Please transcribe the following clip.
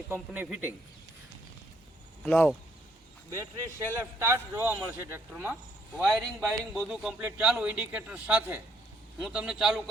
Company fitting. Hello, આવો. Battery self start જોવા મળશે ટ્રેક્ટરમાં. વાયરિંગ બાયરિંગ બધું કમ્પ્લીટ ચાલુ, ઇન્ડિકેટર સાથે. હું તમને ચાલુ.